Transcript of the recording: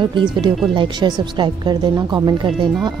Please video को like share subscribe कर देना, कमेंट कर देना।